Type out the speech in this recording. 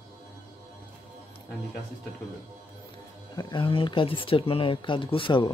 এখন কি কাজ স্টার্ট করবেন? এখন কাজ স্টার্ট মানে কাজ গুছাবো।